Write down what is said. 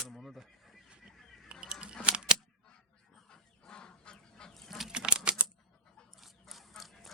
Onu da.